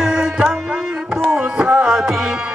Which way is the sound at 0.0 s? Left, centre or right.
Centre.